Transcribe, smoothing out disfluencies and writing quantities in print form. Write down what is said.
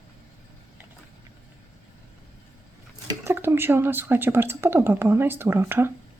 Tak to mi się ona, słuchajcie, bardzo podoba, bo ona jest urocza.